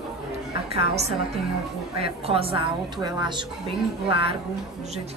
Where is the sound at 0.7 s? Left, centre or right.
Centre.